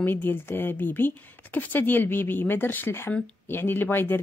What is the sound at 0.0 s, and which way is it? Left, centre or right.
A woman's voice, left.